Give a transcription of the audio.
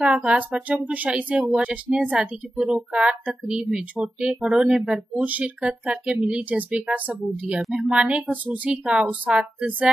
का आगाज परचम कुशाई से हुआ। जश्न आज़ादी की पुरवकार तकरीब में छोटे बड़ों ने भरपूर शिरकत करके मिली जज्बे का सबूत दिया। मेहमान खसूसी का उसातिज़ा।